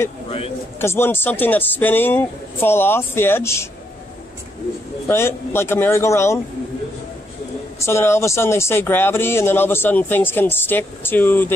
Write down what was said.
Right. Because when something that's spinning fall off the edge, right? Like a merry-go-round. So then all of a sudden they say gravity, and then all of a sudden things can stick to the